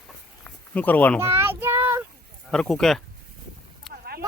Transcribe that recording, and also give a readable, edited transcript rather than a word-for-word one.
શું કરવાનું? સરખું કે.